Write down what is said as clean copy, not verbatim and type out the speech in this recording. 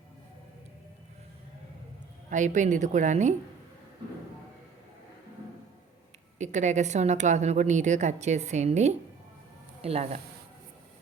అయిపోయింది ఇది కూడా. ఇక్కడ ఎగస్ట్రా ఉన్న క్లాత్ని కూడా నీట్గా కట్ చేసేయండి ఇలాగా.